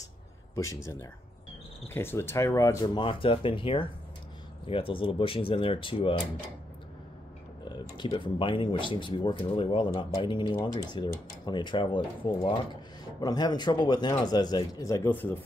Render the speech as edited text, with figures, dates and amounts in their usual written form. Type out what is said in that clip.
Bushings in there. Okay, so the tie rods are mocked up in here. You got those little bushings in there to keep it from binding, which seems to be working really well. They're not binding any longer. You can see there's plenty of travel at full lock. What I'm having trouble with now is as I go through the